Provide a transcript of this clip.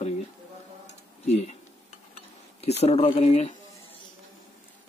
करेंगे। ये किस तरह ड्रॉ करेंगे?